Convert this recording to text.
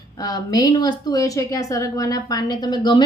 main વસ્તુ એ છે કે આ સરગવાના પાનને તમે ગમે